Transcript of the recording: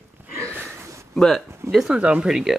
But this one's on pretty good.